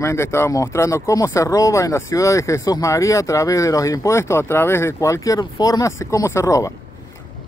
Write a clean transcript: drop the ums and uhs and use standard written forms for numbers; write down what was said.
Estaba mostrando cómo se roba en la ciudad de Jesús María a través de los impuestos, a través de cualquier forma, cómo se roba.